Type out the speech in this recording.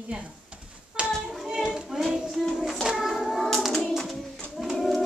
Go. I can't wait till it's Halloween.